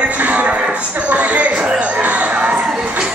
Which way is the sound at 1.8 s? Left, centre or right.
Right.